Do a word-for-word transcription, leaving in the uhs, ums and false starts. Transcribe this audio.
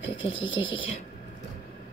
Okay, okay, okay, okay, okay.